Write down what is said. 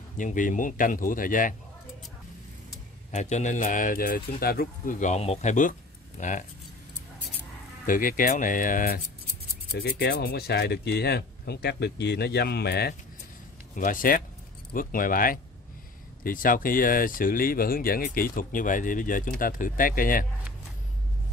Nhưng vì muốn tranh thủ thời gian cho nên là chúng ta rút gọn một hai bước. Đó. Từ cái kéo này, từ cái kéo không có xài được gì ha, không cắt được gì, nó dăm mẻ và xét vứt ngoài bãi. Thì sau khi xử lý và hướng dẫn cái kỹ thuật như vậy thì bây giờ chúng ta thử test coi nha.